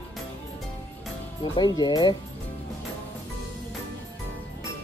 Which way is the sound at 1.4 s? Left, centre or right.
Centre.